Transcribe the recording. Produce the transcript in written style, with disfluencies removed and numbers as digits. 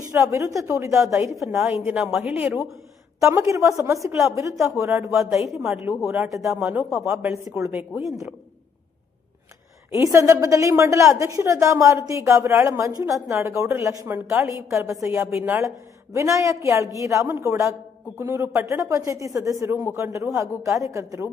ವಿರುದ್ಧ ತೋರಿದ ಧೈರ್ಯವನ್ನ ಇಂದಿನ ಮಹಿಳೆಯರು ತಮಗಿರುವ ಸಮಸ್ಯೆಗಳ ವಿರುದ್ಧ ಹೋರಾಡುವ ಧೈರ್ಯ ಮಾಡಲು ಹೋರಾಟದ ಮನೋಭಾವ ಬೆಳೆಸಿಕೊಳ್ಳಬೇಕು ಎಂದರು. ಈ ಸಂದರ್ಭದಲ್ಲಿ ಮಂಡಲ ಅಧ್ಯಕ್ಷರಾದ ಮಾರುತಿ ಗಾವರಾಳ್, ಮಂಜುನಾಥ್ ನಾಡಗೌಡರ್, ಲಕ್ಷ್ಮಣ್ ಕಾಳಿ, ಕರಬಸಯ್ಯ ಬಿನ್ನಾಳ್, ವಿನಾಯಕ್ ಯಾಳ್ಗಿ, ರಾಮನಗೌಡ ಕುಕನೂರು ಪಟ್ಟಣ ಪಂಚಾಯಿತಿ ಸದಸ್ಯರು, ಮುಖಂಡರು ಹಾಗೂ ಕಾರ್ಯಕರ್ತರು.